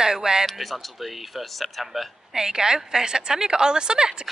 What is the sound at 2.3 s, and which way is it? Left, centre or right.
A woman's voice, centre.